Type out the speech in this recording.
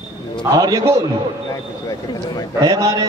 और ये गोल है हमारे।